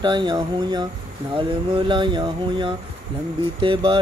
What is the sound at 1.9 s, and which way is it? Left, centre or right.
Speech, centre.